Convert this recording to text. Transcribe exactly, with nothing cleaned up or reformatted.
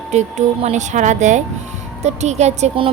একটু একটু মানে সাড়া দেয়। তো ঠিক আছে, কোনো।